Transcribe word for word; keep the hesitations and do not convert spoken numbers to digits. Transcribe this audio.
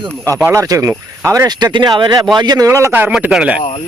ആ, പള്ളറച്ച് തിന്നു. അവരെ ഇഷ്ടത്തിന് അവരെ വലിയ നീളമുള്ള കയർമട്ടിക്കാണല്ലേ?